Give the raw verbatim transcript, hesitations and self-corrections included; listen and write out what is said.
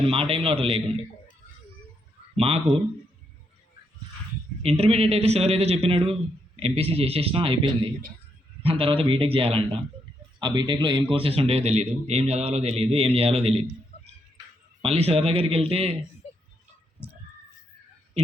మా టైంలో అట్లా లేకుండే. మాకు ఇంటర్మీడియట్ అయితే సార్ ఏదో చెప్పినాడు, ఎంపీసీ చేసేసినా అయిపోయింది. దాని తర్వాత బీటెక్ చేయాలంట. ఆ బీటెక్లో ఏం కోర్సెస్ ఉంటాయో తెలియదు, ఏం చదవాలో తెలియదు, ఏం చేయాలో తెలియదు. మళ్ళీ సార్ దగ్గరికి వెళ్తే.